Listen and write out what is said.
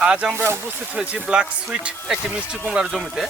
আজ আমরা উপস্থিত হয়েছি ব্ল্যাক সুইট একটি মিষ্টি কুমড়ার জমিতে।